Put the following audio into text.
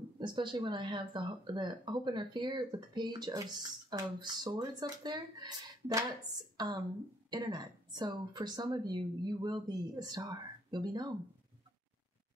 Especially when I have the hope and fear with the Page of Swords up there. That's internet. So for some of you, you will be a star. You'll be known.